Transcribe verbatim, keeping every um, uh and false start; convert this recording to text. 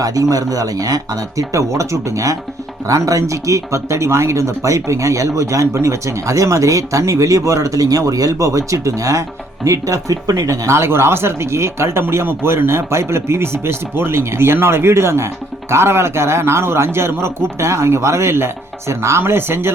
அதிகமாக இருந்ததாலங்க அதை திட்டை உடச்சு விட்டுங்க. ரெண்டரை இன்ச்சுக்கு பத்தடி வாங்கிட்டு வந்த பைப்புங்க எல்போ ஜாயின் பண்ணி வச்சேங்க. அதே மாதிரி தண்ணி வெளியே போகிற இடத்துலங்க ஒரு எல்போ வச்சுட்டுங்க நீட்டாக ஃபிட் பண்ணிட்டேங்க. நாளைக்கு ஒரு அவசரத்துக்கு கழட்ட முடியாமல் போயிருன்னு பைப்பில் பிவிசி பேஸ்ட் போடலிங்க. இது என்னோட வீடு தாங்க. கார வேலைக்கார நானும் ஒரு அஞ்சாறு முறை கூப்பிட்டேன், அவங்க வரவே இல்லை. சரி நாமளே செஞ்ச.